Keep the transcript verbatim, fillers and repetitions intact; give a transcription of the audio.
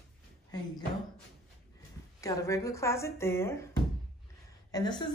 Here you go. Got a regular closet there. And this is